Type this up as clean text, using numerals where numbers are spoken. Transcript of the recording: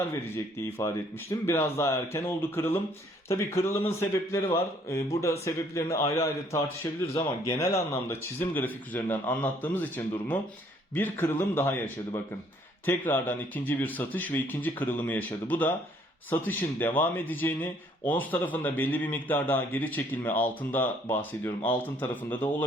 Verecek diye ifade etmiştim. Biraz daha erken oldu kırılım. Tabii kırılımın sebepleri var. Burada sebeplerini ayrı ayrı tartışabiliriz ama genel anlamda çizim grafik üzerinden anlattığımız için durumu bir kırılım daha yaşadı bakın. Tekrardan ikinci bir satış ve ikinci kırılımı yaşadı. Bu da satışın devam edeceğini, ons tarafında belli bir miktar daha geri çekilme, altında bahsediyorum. Altın tarafında da olabilir.